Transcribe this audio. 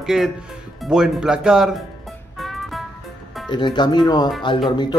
Buen placar. En el camino al dormitorio.